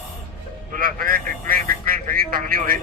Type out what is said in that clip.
तुला सगळे ट्रीटमेंट बिटमेंट सगळी चांगली होईल.